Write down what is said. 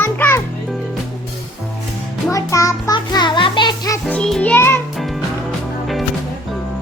Uncle, મોટા પપ્પા ખાવા બેઠા છીએ.